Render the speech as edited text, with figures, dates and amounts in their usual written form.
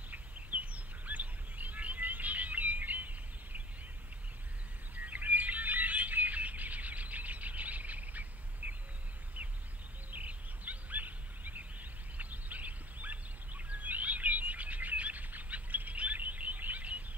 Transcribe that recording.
(no speech)